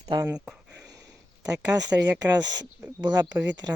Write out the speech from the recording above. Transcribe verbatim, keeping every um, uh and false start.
Станку. Така якраз була повітряна.